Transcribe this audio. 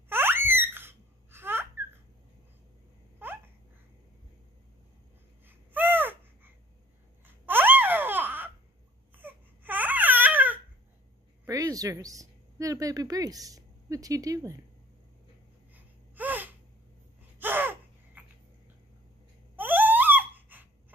Bruisers, little baby Bruce, what you doing?